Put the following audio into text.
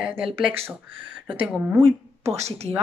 Del plexo lo tengo muy positivado.